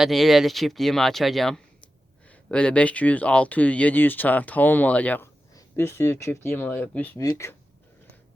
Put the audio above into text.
Zaten ileride çiftliğimi açacağım. Böyle 500, 600, 700 tane tavuğum olacak. Bir sürü çiftliğim olacak. Bir büyük.